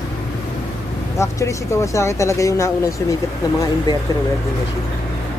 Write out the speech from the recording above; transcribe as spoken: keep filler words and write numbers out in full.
Actually, si Kawasaki talaga yung naunang sumikat ng mga inverter welding machine.